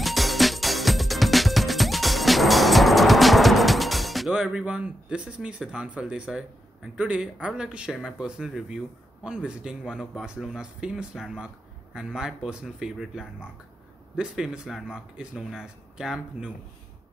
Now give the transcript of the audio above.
Hello everyone, this is me Siddhant Faldessai, and today I would like to share my personal review on visiting one of Barcelona's famous landmark and my personal favorite landmark. This famous landmark is known as Camp Nou.